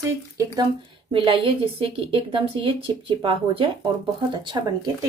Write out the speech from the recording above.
एकदम मिलाइए जिससे कि एकदम से ये चिपचिपा हो जाए और बहुत अच्छा बनके।